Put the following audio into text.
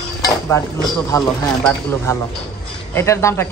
বাটগুলো তো ভালো, হ্যাঁ বাটগুলো ভালো। এটার দামটা?